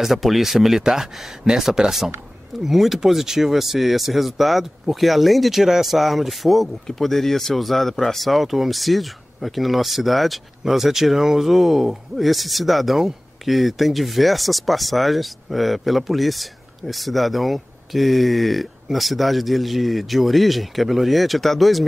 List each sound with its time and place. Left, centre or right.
0.0 s speech: centre